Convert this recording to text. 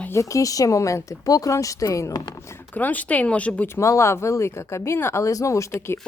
Які ще моменти? По кронштейну. Кронштейн може бути мала, велика кабіна, але знову ж таки.